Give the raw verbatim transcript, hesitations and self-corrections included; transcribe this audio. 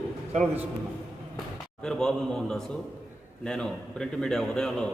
సెలవు తీసుకున్నాను. పేరు బాబు మోహన్ దాసు. నేను ప్రింట్ మీడియా ఉదయంలో.